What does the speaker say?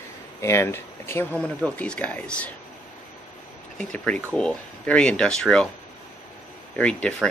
And I came home and I built these guys. I think they're pretty cool. Very industrial, very different.